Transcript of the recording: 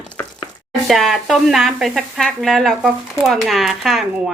จะต้มน้ำไปสักพักแล้วเราก็คั่วงาข่างัว